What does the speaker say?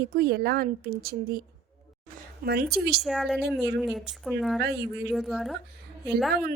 మీకు ఎలా అనిపించింది? మంచి విషయాలనే మీరు నేర్చుకున్నారా ఈ వీడియో ద్వారా? ఎలా ఉంది?